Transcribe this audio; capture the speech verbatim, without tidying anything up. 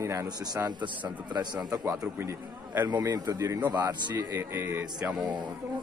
Ne hanno sessanta, sessantatré, sessantaquattro, quindi è il momento di rinnovarsi e, e stiamo